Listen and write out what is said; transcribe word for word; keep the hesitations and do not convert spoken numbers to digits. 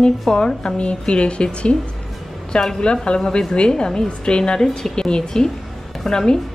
Minute পর আমি ফিরে এসেছি। চালগুলো ভালোভাবে ধুয়ে আমি স্ট্রেনারে ছেঁকে নিয়েছি। এখন আমি